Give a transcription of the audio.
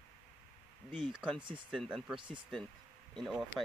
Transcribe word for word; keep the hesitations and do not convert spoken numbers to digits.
be consistent and persistent in our fight.